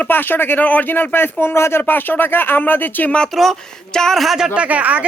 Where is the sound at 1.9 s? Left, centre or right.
Left.